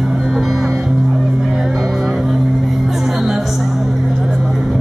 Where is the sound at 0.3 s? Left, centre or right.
Centre.